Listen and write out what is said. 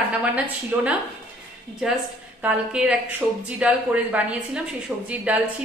রান্নাবান্না ছিল না, জাস্ট কালকের এক সবজি ডাল করে বানিয়েছিলাম, সেই সবজির ডাল ছিল।